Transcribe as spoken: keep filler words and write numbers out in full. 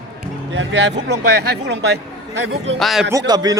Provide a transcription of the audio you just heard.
เปลี่ยนเปลี่ยนฟุกลงไปให้ฟุกลงไป ให้ฟุกลง ไอ้ฟุกกับพี่